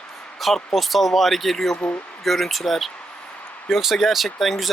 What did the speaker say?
Kartpostal vari geliyor bu görüntüler? Yoksa gerçekten güzel.